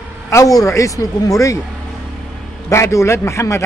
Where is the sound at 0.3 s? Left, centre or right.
Left.